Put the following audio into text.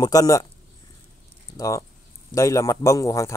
Một cân ạ. Đó. Đây là mặt bông của Hoàng Thái.